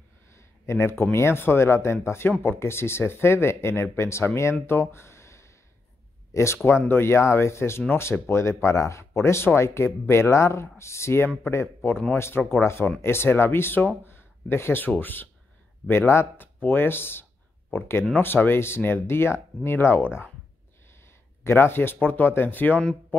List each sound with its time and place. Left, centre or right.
0.3 s a sound: left
1.1 s speech: left
21.5 s speech: left